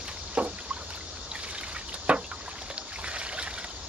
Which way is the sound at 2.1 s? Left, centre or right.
Right.